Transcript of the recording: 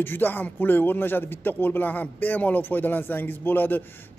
Juda ham qulay o'rnashadi. Bitta qo'l bilan ham bemalol foydalansangiz bo'ladi.